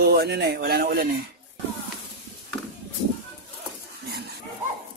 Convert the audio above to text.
Ano na eh, wala nang ulan eh. Ayan.